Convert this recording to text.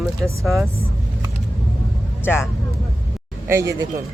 Tomato sauce, চা। এই যে দেখুন।